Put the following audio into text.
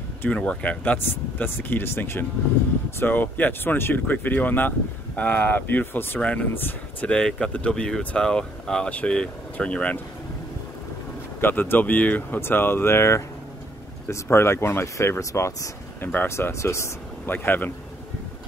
Doing a workout. That's the key distinction. So yeah, just want to shoot a quick video on that. Beautiful surroundings today. Got the W Hotel. I'll show you, turn you around. Got the W Hotel there. This is probably like one of my favorite spots in Barca. It's just like heaven.